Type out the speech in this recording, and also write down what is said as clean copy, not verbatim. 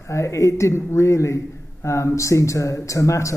It didn't really seem to matter.